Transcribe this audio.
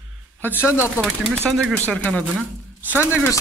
Hadi sen de atla bakayım bir. Sen de göster kanadını. Sen de göster.